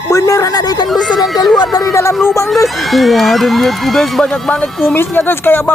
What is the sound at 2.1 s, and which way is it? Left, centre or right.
Speech, centre.